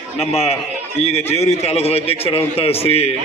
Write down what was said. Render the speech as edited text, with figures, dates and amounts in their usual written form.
ನಮ್ಮ ಈಗ ಜೇವರ್ಗಿ ತಾಲೂಕು ಅಧ್ಯಕ್ಷರಾದಂಥ ಶ್ರೀ.